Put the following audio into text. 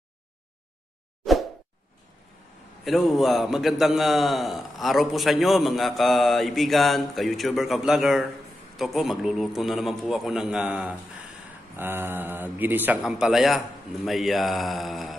Hello, magandang araw po sa inyo mga kaibigan, ka-YouTuber, ka-vlogger. Ito po, magluluto na naman po ako ng ginisang ampalaya na may